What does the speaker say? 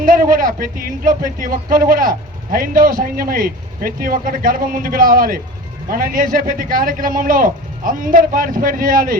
అందరూ కూడా ప్రతి ఇంట్లో ప్రతి ఒక్కరు కూడా హైందవ సైన్యమై ప్రతి ఒక్కరు గర్భం ముందుకు రావాలి. మనం చేసే ప్రతి కార్యక్రమంలో అందరూ పార్టిసిపేట్ చేయాలి.